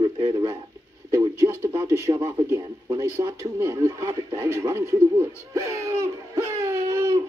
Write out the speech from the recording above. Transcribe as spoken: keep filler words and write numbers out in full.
Repair the raft. They were just about to shove off again when they saw two men with carpet bags running through the woods. Help! Help!